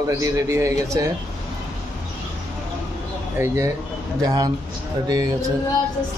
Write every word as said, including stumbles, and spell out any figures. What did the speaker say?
Already ready হয়ে গেছে। এই যে জাহান রেডি হয়ে গেছে।